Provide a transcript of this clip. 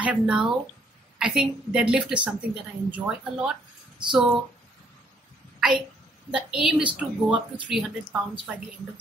Have now, I think deadlift is something that I enjoy a lot. So the aim is to go up to 300 pounds by the end of